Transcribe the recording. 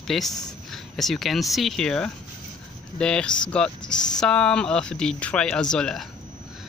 Place, as you can see here, there's got some of the dry azolla.